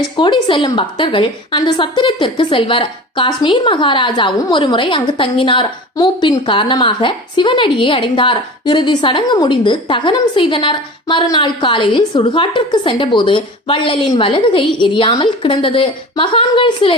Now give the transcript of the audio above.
தனுஷ்கோடி செல்லும் பக்தர்கள் அந்த சத்திரத்திற்கு செல்வர். காஷ்மீர் மகாராஜாவும் ஒரு முறை அங்கு தங்கினார். மூப்பின் காரணமாக சிவனடியை அடைந்தார். இறுதி சடங்கு முடிந்து தகனம் செய்தனர். மறுநாள் காலையில் சுடுகாட்டிற்கு சென்றபோது வள்ளலின் வலது கை எரியாமல் கிடந்தது. மகான்கள் சில